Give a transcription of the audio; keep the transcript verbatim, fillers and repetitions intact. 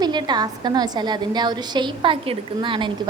വലിയ ടാസ്ക് എന്ന് വെച്ചാൽ അതിന്റെ ആ ഒരു ഷേപ്പാക്കി എടുക്കുന്നതാണ് എനിക്ക്.